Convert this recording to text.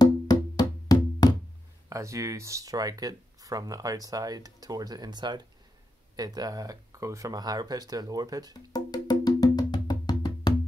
As you strike it from the outside towards the inside, it goes from a higher pitch to a lower pitch.